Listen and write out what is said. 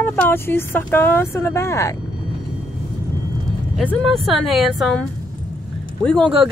About you suckers in the back. Isn't my son handsome? We gonna go.